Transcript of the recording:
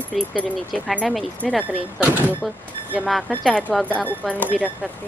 Fridge का जो नीचे खंड है मैं इसमें रख रही हूँ सब्जियों को जमा कर, चाहे तो आप ऊपर में भी रख सकते।